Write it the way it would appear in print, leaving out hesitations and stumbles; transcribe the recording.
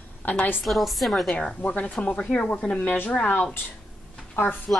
A nice little simmer there. We're going to come over here. We're going to measure out our flour.